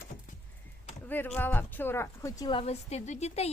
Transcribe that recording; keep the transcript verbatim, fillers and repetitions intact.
Вирвала вчора, хотіла везти до дітей.